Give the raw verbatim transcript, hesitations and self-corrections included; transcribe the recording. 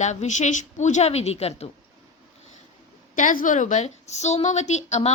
विशेष पूजाविधी करतो. त्याचबरोबर सोमवती अमावस्या.